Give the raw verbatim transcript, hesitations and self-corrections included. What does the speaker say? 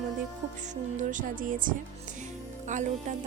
দিয়ে খুব সুন্দর সাজিয়েছে। আলোটা।